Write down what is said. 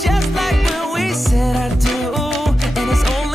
Just like when we said I do, and it's only.